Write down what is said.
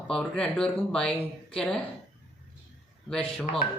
അപ്പോൾ അവർക്ക് രണ്ടുപേർക്കും ഭയങ്കര വിഷമം.